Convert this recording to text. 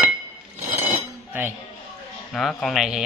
Đây. Nó con này thì.